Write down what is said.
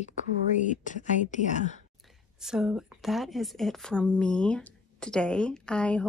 Great idea. So that is it for me today. I hope